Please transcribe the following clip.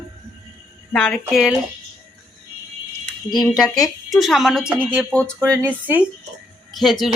নারকেল, ডিমটাকে একটু সামান্য চিনি দিয়ে পোচ করে নিচ্ছি, খেজুর।